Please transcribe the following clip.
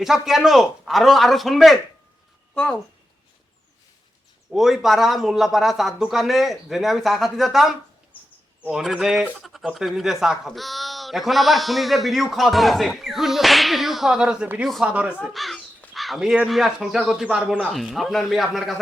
এসব কেন? আরো আরো শুনবেন? কও। ওই পাড়া মোল্লাপাড়া চার দোকানে জেনে আমি চা খাতে যেতাম, ওখানে যে প্রত্যেকদিন যে চা খাবে। এখন আবার শুনি যে বিড়িও খাওয়া ধরেছে, বিড়িও খাওয়া ধরেছে, বিড়িও খাওয়া ধরেছে। আমি এর নিয়ে আর সংসার করতে পারবো না। আপনার মেয়ে আপনার কাছে।